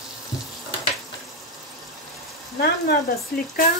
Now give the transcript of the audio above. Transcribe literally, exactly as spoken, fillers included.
Нам надо слегка.